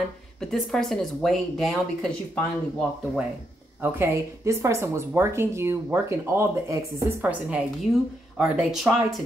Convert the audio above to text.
But this person is weighed down because you finally walked away. Okay, this person was working you, working all the exes. This person had you, or they tried to.